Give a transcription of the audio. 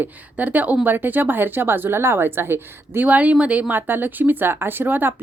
तर त्या उंबरठ्याच्या बाहेरच्या बाजूला लावायचं आहे. दिवाळीमध्ये माता लक्ष्मीचा आशीर्वाद आपल्या.